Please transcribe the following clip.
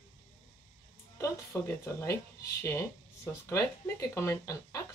Don't forget to like, share, subscribe, make a comment and ask.